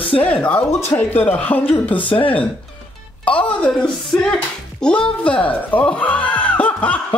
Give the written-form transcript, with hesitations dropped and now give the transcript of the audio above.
I will take that 100%. Oh, that is sick. Love that. Oh.